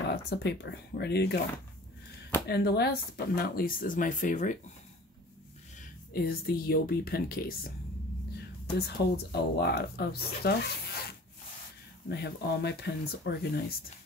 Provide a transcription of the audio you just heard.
Lots of paper, ready to go. And the last but not least is my favorite, is the Yoobi pen case. This holds a lot of stuff, and I have all my pens organized.